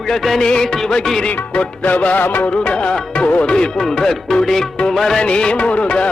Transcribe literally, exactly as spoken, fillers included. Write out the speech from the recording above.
குழகனே சிவகிரி கொற்றவா முருகா, கோவில் குன்றக்குடி குமரனே முருகா.